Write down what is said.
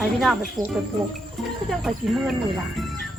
ไปพี่น้องไปปลูกไปปลูกก็จังไปสีเมื่อนนี่ล่ะ